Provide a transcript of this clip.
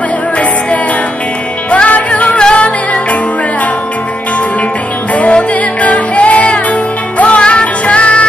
Where I stand while you're running around. Should be holding my hand. Oh, I try.